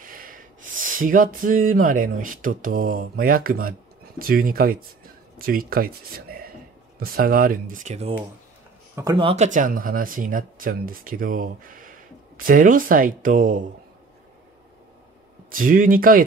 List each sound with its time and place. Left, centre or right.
0.0 s speech: right
9.2 s speech: right
15.5 s speech: right